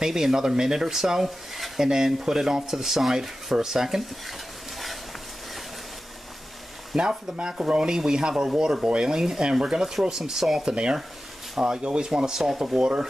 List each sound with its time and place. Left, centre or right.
0.0 s speech: centre
7.0 s speech: centre